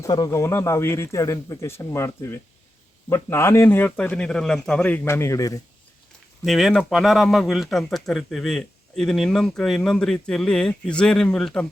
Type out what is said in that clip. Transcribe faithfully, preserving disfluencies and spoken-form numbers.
ರೋಗವನ್ನು ನಾವು ಈ ರೀತಿ ಐಡೆಂಟಿಫಿಕೇಶನ್ ಮಾಡ್ತೀವಿ. ಬಟ್ ನಾನೇನು ಹೇಳ್ತಾ ಇದ್ದೀನಿ ಇದರಲ್ಲಿ ಅಂತಂದರೆ, ಈಗ ನಾನು ಹೇಳಿರಿ, ನೀವೇನು ಪನಾರಾಮ ವಿಲ್ಟ್ ಅಂತ ಕರಿತೀವಿ, ಇದನ್ನ ಇನ್ನೊಂದು ಕ ಇನ್ನೊಂದು ರೀತಿಯಲ್ಲಿ ಫಿಸೇರಿಯಂ ವಿಲ್ಟ್ ಅಂತ.